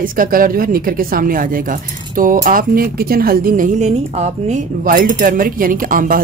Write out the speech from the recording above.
इसका कलर जो है निखर के सामने आ जाएगा। तो आपने किचन हल्दी नहीं लेनी, आपने वाइल्ड टर्मरिक यानी कि आंबा।